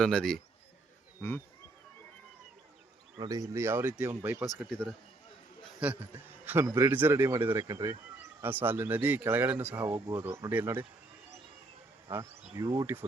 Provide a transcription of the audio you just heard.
ನದಿ. ನೋಡಿ ಇಲ್ಲಿ ಯಾವ ರೀತಿ ಒಂದು ಬೈಪಾಸ್ ಕಟ್ಟಿದ್ದಾರೆ, ಒಂದು ಬ್ರಿಡ್ಜ್ ರೆಡಿ ಮಾಡಿದ್ದಾರೆ ಕಣ್ರಿ. ಸೊ ಅಲ್ಲಿ ನದಿ ಕೆಳಗಡೆನೂ ಸಹ ಹೋಗ್ಬೋದು. ನೋಡಿ ಅಲ್ಲಿ ನೋಡಿ, ಬ್ಯೂಟಿಫುಲ್.